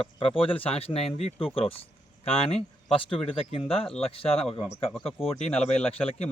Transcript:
Proposal sanction అయింది 2 crores, కానీ first విడత కింద 1,40,00,000కి.